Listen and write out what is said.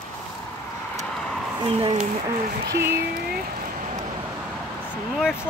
And then over here, some more